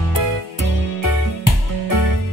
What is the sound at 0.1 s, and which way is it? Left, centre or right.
Music, left.